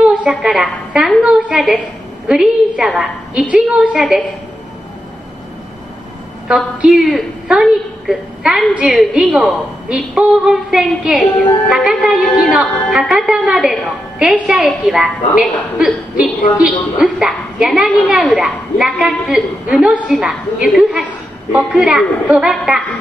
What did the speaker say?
号車から3号車です。グリーン車は1号車です。特急ソニック32号日豊本線経由博多行きの博多までの停車駅は別府、木月、宇佐、柳ヶ浦、中津、宇野島、行橋、小倉、戸端。